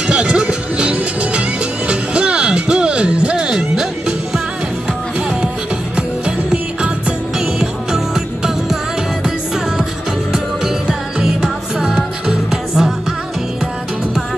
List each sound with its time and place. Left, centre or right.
0.1 s music: right
3.4 s music: centre
5.9 s music: centre
7.6 s music: centre
10.3 s music: centre